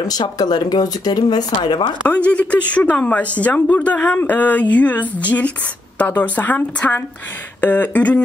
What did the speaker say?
Şapkalarım, gözlüklerim vesaire var. Öncelikle şuradan başlayacağım. Burada hem yüz, cilt, daha doğrusu hem ten ürünleri.